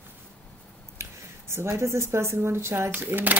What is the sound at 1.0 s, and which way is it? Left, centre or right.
Speech, right.